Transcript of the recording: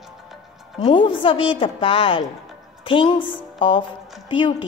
Moves away the pall, things of beauty.